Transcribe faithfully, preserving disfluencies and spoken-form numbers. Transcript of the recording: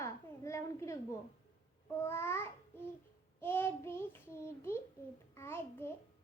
তাহলে এখন কি লিখবো? O E A B C D F I J.